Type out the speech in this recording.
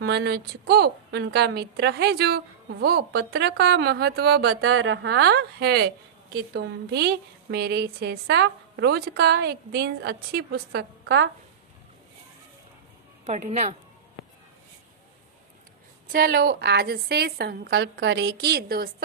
मनोज को उनका मित्र है जो वो पत्र का महत्व बता रहा है कि तुम भी मेरे जैसा रोज का एक दिन अच्छी पुस्तक का पढ़ना। चलो आज से संकल्प करें कि दोस्तों।